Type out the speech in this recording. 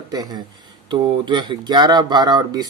हैं। तो 2011, 12 और 20।